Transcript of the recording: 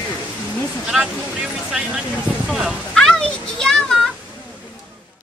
Ratko, primi sa inače postojalo. Ali i ovo.